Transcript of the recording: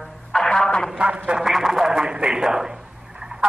A Catholic Church, the previous administration.